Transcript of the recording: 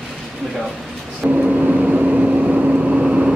Look out.